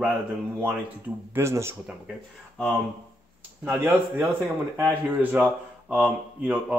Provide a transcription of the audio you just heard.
Rather than wanting to do business with them. Okay. Now the other thing I'm going to add here is